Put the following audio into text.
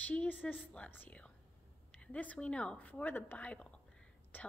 Jesus loves you. And this we know, for the Bible.